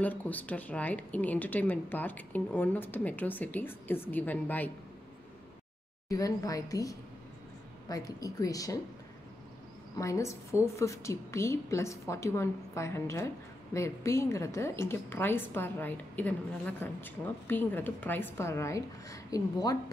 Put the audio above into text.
Coaster ride in entertainment park in one of the metro cities is given by the equation minus 450p plus 41,500, where pங்கிறது இங்கே price per ride. இதை நம்ம நல்லா கவனிச்சுக்கோங்க. Pங்கிறது price per ride. In what